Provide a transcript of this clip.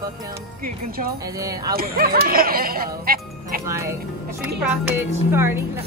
Fuck him. Get control. And then I would marry Angelo. Like, Street Profits, you already know.